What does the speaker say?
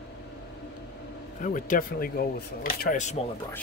I would definitely go with, let's try a smaller brush.